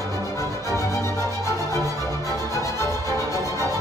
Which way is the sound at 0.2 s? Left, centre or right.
Left.